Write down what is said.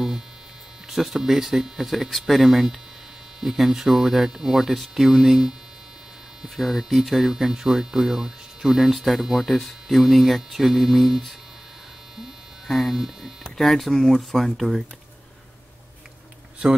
It's just a basic, as an experiment, you can show that what is tuning. If you are a teacher, you can show it to your students that what is tuning actually means, and it adds some more fun to it. So